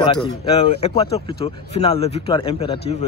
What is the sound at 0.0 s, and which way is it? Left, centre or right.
Speech, centre.